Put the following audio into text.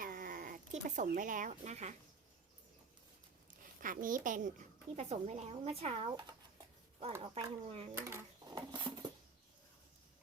ที่ผสมไว้แล้วนะคะ ถาดนี้เป็นที่ผสมไว้แล้วเมื่อเช้า ก่อนออกไปทำงานนะคะ